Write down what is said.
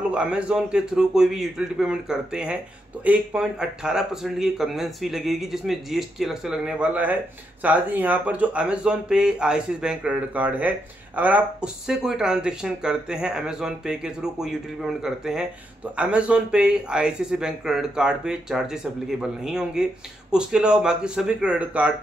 लोग अमेजोन के थ्रू कोई भी यूटिलिटी पेमेंट करते हैं तो 1.18% की कन्वेंस फी लगेगी, जिसमें जीएसटी अलग से लगने वाला है। साथ ही यहाँ पर जो अमेजोन पे ICICI bank credit card है, अगर आप उससे कोई ट्रांजेक्शन करते हैं, अमेजोन पे के थ्रू कोई यूटिलिटी पेमेंट करते हैं, तो अमेजोन पे ICICI bank credit card पे चार्जेस एप्लीकेबल नहीं होंगे। उसके अलावा बाकी सभी क्रेडिट कार्ड।